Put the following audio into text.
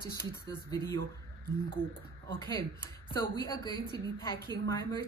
To shoot this video ngoku. Okay, so we are going to be packing my.